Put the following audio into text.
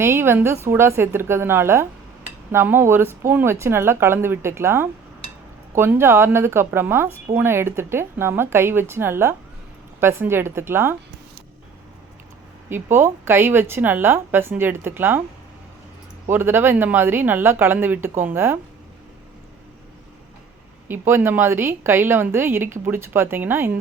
நெய் வந்து சூடாக சேர்த்துருக்கிறதுனால நம்ம ஒரு ஸ்பூன் வச்சு நல்லா கலந்து விட்டுக்கலாம். கொஞ்சம் ஆறுனதுக்கு அப்புறமா ஸ்பூனை எடுத்துட்டு நாம் கை வச்சு நல்லா பிசைஞ்சு எடுத்துக்கலாம். இப்போது கை வச்சு நல்லா பிசைஞ்சு எடுத்துக்கலாம். ஒரு தடவை இந்த மாதிரி நல்லா கலந்து விட்டுக்கோங்க. இப்போது இந்த மாதிரி கையில் வந்து இறுக்கி பிடிச்சி பார்த்தீங்கன்னா இந்த